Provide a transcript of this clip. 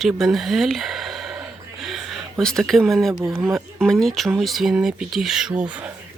Потрібен гель. Ось такий в мене був. Мені чомусь він не підійшов.